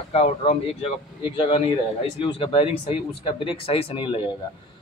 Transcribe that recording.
चक्का और ड्रम एक जगह नहीं रहेगा, इसलिए उसका बैरिंग सही, उसका ब्रेक सही से नहीं लगेगा।